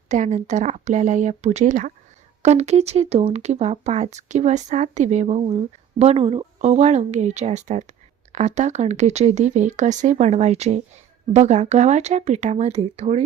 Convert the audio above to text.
त्यानंतर आपल्याला या पूजेला कणकेचे 2 किंवा 5 किंवा 7 दिवे बनवून ओवाळून घ्यायचे असतात. आता कणकेचे दिवे कसे बनवायचे बघा. गव्हाच्या पिठामध्ये थोडी